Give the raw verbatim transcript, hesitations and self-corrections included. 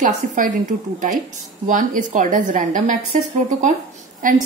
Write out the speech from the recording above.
Classified into two types. One is called as random access protocol and